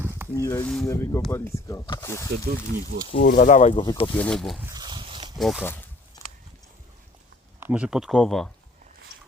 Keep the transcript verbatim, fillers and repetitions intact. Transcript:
Milenijne wykopalisko. Jeszcze dudni, bo Kurwa, dawaj go wykopiemy, bo... Pokaż. Może podkowa.